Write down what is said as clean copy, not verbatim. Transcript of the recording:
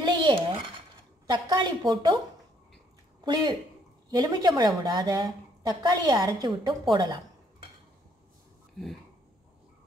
இதுலேயே தக்காளி போட்டும் புளி எலுமிச்சம்பழம் விடாத தக்காளியை அரைச்சி விட்டும் போடலாம்.